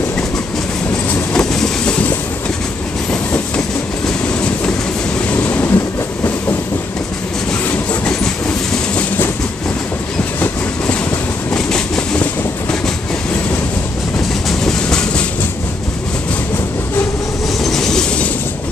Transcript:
(no speech)